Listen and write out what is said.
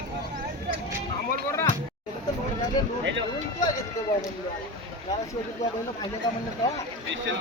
अमोल बोल.